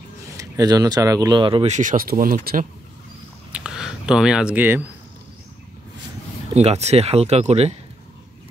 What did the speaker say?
এজন্য চারাগুলো আরও বেশি স্বাস্থ্যবান হচ্ছে। তো আমি আজকে গাছে হালকা করে